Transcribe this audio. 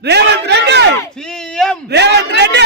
Revanth Reddy. CM Revanth Reddy.